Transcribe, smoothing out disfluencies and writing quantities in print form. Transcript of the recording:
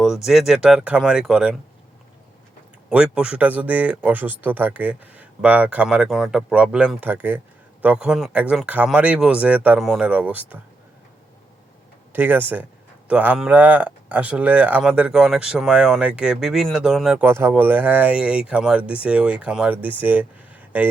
যে যেটার খামারই করেন, ওই পশুটা যদি অসুস্থ থাকে বা খামারে কোনো একটা প্রবলেম থাকে, তখন একজন খামারই বোঝে তার মনের অবস্থা। ঠিক আছে? তো আমরা আসলে আমাদেরকে অনেক সময় অনেকে বিভিন্ন ধরনের কথা বলে, হ্যাঁ এই খামার দিছে, ওই খামার দিছে, এই।